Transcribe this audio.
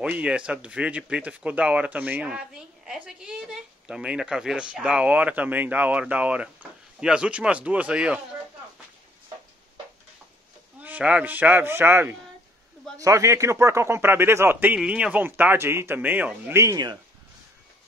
Olha, essa verde e preta ficou da hora também, ó. Chave, hein? Essa aqui, né? Também da caveira. Da hora também, da hora, da hora. E as últimas duas aí, ó. Chave, chave, chave. Só vim aqui no Porcão comprar, beleza? Ó, tem linha à vontade aí também, ó. Linha.